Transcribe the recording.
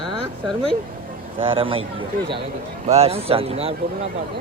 હા, શરમાઈ. રમાઈ ગયો. શું ચાલે છે? બસ શાંતિ. માર ફોટો ના પાડતો.